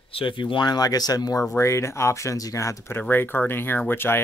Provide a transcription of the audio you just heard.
So if you wanted, like I said, more RAID options, you're going to have to put a RAID card in here, which I